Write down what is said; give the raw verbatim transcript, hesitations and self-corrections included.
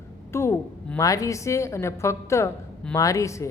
તું મારી છે અને ફક્ત મારી છે.